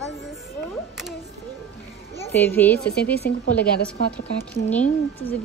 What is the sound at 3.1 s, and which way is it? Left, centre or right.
Speech, left.